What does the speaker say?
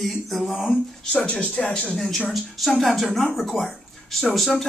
The loan, such as taxes and insurance. Sometimes they're not required. So sometimes.